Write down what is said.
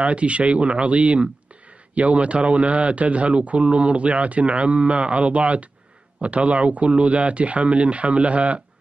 شيء عظيم. يوم ترونها تذهل كل مرضعة عما أرضعت وتضع كل ذات حمل حملها.